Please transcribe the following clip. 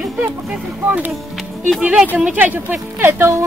¿Y usted por qué se esconde? Y si ve que el muchacho, pues, es todo.